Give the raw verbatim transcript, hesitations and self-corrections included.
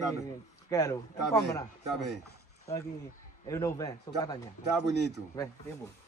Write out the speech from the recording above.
Quero. Tá bem, tá bem. Aqui, eu não venho, sou catanha. Tá bonito. Vem, tem bom.